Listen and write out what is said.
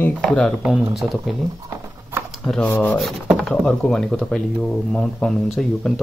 कुराहरू पाउनुहुन्छ तपाईँले। र अर्को भनेको तपाईँले यो माउन्ट पाउनुहुन्छ, यो पनि।